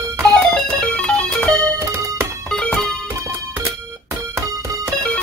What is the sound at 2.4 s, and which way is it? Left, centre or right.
Music, centre.